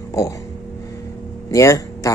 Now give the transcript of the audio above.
O. Nie? Tak.